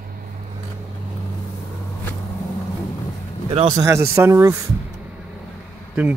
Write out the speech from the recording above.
It also has a sunroof. Didn't